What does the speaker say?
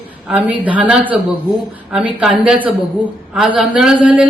आम्ही धानाचं बघू, आम्ही कांद्याचं बघू. आज आंधळं झालेलं.